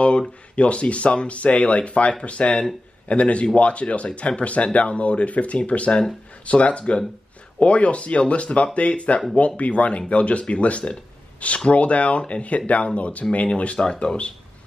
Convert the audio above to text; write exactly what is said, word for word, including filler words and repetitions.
You'll see some say like five percent, and then as you watch it, it'll say ten percent downloaded, fifteen percent. So that's good. Or you'll see a list of updates that won't be running. They'll just be listed. Scroll down and hit download to manually start those.